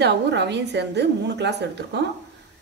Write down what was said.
மைதாவும் ரவையும் சேர்ந்து 3 கிளாஸ் எடுத்திருக்கோம்.